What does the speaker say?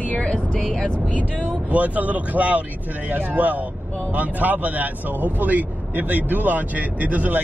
Clear as day as we do. Well, it's a little cloudy today as well. On top of that, so hopefully if they do launch it, it doesn't.